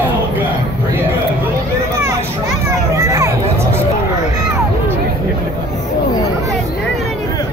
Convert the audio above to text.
Good. Pretty good. A little bit of a mushroom cloud on that.